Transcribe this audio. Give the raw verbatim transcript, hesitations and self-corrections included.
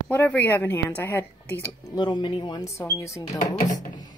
Whatever you have in hands. I had these little mini ones, so I'm using those.